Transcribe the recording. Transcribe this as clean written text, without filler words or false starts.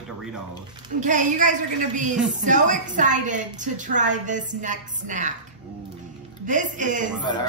Doritos. Okay, you guys are going to be so excited to try this next snack. Ooh. This is